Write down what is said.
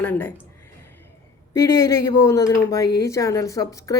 കാണണ്ടേ? വീഡിയോയിലേക്ക് പോകുന്നതിന് മുമ്പായി ഈ ചാനൽ സബ്സ്ക്രൈബ്.